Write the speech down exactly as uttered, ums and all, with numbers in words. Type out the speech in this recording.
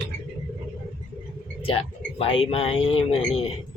จะไหวไหมมื้อนี้